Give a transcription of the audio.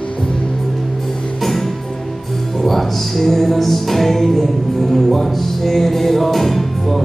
Watching us fading and watching it all.